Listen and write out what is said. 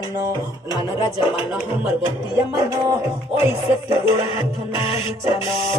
मानो राजा मानो हमर बतिया मानो, ऐसे तू गोड़ हाथ नाही छानो।